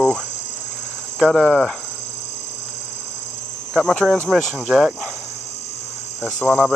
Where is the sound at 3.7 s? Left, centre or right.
Centre.